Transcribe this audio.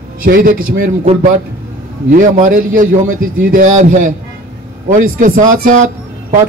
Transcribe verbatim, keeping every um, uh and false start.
शहीद कश्मीर मुकुल भट्ट, ये हमारे लिए योम तजदीद अहद है और इसके साथ साथ।